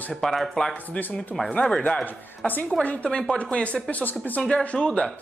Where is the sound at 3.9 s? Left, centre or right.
Left.